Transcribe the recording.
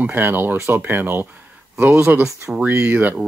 Panel or sub panel. Those are the three that